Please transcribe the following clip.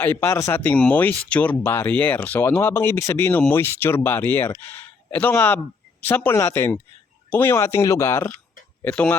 Ay para sa ating moisture barrier. So ano nga bang ibig sabihin ng moisture barrier? Ito nga, sample natin. Kung yung ating lugar, ito nga.